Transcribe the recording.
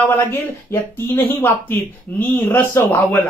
लागेल. या तीनही बाबतीत नीरस व्हावं.